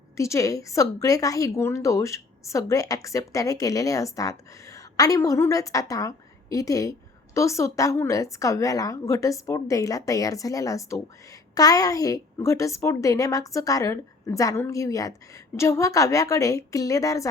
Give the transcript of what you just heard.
तिचे सगळे काही गुणदोष सगळे ॲक्सेप्ट त्याने केलेले असतात आणि म्हणूनच आता इथे तो स्वतःहूनच काव्याला घटस्फोट द्यायला तयार झालेला असतो. काय आहे घटस्फोट देण्यामागचं कारण जाणून घेऊयात. जेव्हा काव्याकडे किल्लेदार